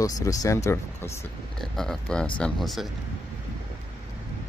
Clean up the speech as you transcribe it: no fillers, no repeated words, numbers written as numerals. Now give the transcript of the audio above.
Close to the center of San Jose.